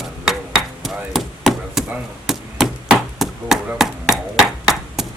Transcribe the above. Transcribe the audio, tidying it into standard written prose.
ลงลายกระสัง ผู้รับเหมา